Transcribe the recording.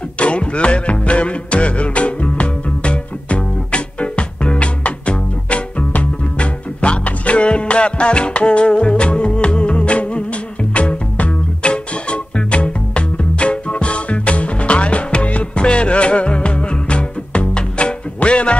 Don't let them tell me that you're not at home. I feel better when I